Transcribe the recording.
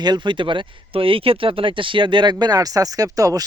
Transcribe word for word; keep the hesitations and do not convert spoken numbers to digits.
Help হইতে পারে। তো এই ক্ষেত্রে আপনারা একটা শেয়ার দিয়ে রাখবেন আর সাবস্ক্রাইব তো অবশ্যই।